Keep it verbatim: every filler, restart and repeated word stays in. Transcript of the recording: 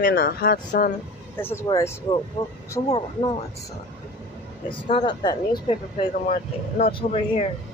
In a hot sun. This is where I well, well, somewhere. No, it's uh, it's not at that newspaper place no more. No, it's over here.